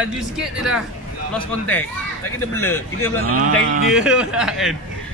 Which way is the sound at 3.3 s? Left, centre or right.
Right.